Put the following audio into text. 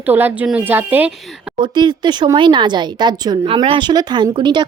তোলার জন্য, যাতে অতিরিক্ত সময় না যায় তার জন্য। আমরা আসলে থানকুনিটা।